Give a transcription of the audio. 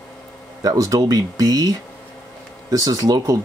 That was Dolby B. This is local